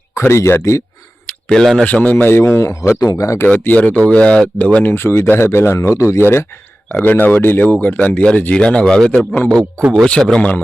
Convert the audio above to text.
ખરી જતી. પહેલાંના સમયમાં એવું હતું, કારણ કે અત્યારે તો હવે આ દવાની સુવિધા છે, પહેલાં નહોતું. ત્યારે આગળના વડીલ એવું કરતા અને ત્યારે જીરાના વાવેતર પણ બહુ ખૂબ ઓછા પ્રમાણમાં.